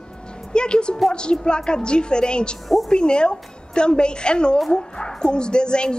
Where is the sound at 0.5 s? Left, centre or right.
Left.